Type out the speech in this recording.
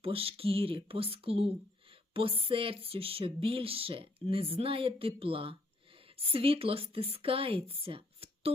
По шкірі, по склу, по серцю, що більше не знає тепла. Світло стискається.